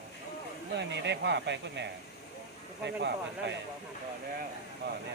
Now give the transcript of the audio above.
เมื่อนี้ได้พ่อไปคุณแม่ ได้พ่อเพิ่นไป พอแล้ว พ่อแล้ว